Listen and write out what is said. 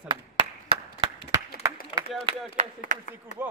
Ok, c'est cool, c'est cool. Wow.